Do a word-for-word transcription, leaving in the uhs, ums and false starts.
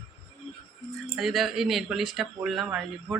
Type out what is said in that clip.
আজকে দেখো এই নেল পলিশটা পরলাম, আর ভোর।